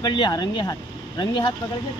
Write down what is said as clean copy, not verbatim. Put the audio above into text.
पकड़ लिया रंगे हाथ पकड़ के।